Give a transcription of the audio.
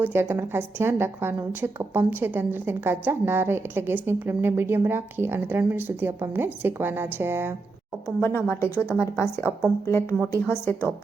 ત્યારે તમારે ખાસ ધ્યાન રાખવાનું છે કે અપમ છે તે અંદરથી કાચા ના રહે, એટલે ગેસની ફ્લેમને મીડિયમ રાખી અને 3 મિનિટ સુધી અપમને શેકવાના છે. અપમ બનાવવા માટે જો તમારી પાસે અપમ પ્લેટ મોટી હશે તો.